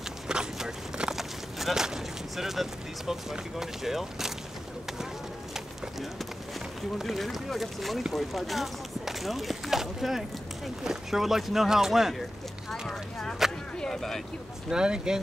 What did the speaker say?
Did you consider that these folks might be going to jail? Yeah. Do you want to do an interview? I got some money for you. 5 minutes? No? No? Okay. Thank you. Sure would like to know how it went. Take care. Bye-bye. Thank you. Not against.